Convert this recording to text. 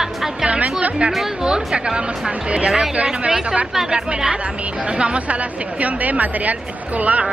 Al Carrefour, Carrefour, que acabamos antes. Ya veo que hoy no me va a tocar comprarme nada a mí. Nos vamos a la sección de material escolar.